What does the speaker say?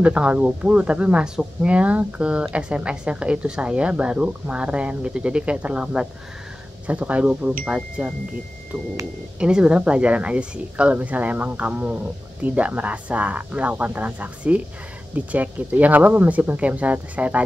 Udah tanggal 20 tapi masuknya ke SMS-nya ke itu saya baru kemarin gitu. Jadi kayak terlambat 1 kali 24 jam gitu. Ini sebenarnya pelajaran aja sih. Kalau misalnya emang kamu tidak merasa melakukan transaksi, dicek gitu. Ya nggak apa-apa meskipun kayak misalnya saya tadi.